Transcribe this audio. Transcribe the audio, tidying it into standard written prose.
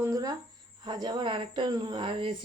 বন্ধুরা, আজ আবার আরেকটা রেসিপি।